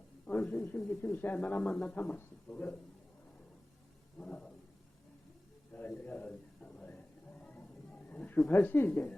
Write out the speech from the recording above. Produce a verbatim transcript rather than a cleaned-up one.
Onun için şimdi kimseye meram anlatamazsın. Şüphesizdir.